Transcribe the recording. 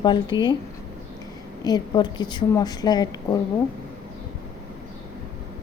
পাল্টিয়ে এরপর কিছু মশলা অ্যাড করব।